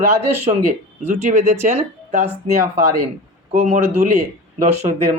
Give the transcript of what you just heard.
রাজের সঙ্গে জুটি বেঁধেছেন তাসনিয়া ফারিন। কোমর দুলিয়ে দর্শকদের।